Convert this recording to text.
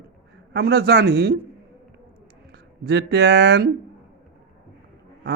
আমরা জানি যে ট্যান।